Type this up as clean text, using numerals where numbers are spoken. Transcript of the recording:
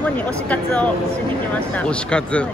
主に推し活をしに来ました。推し活。